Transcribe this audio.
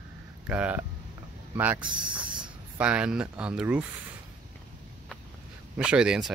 Got a MaxxFan on the roof. Let me show you the inside.